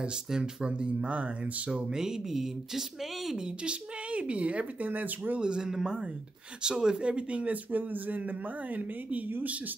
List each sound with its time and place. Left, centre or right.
0.0 s speech: centre
3.3 s speech: centre; by 5.4 s right
5.4 s speech: centre; by 9.8 s right